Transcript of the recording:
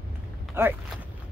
All right.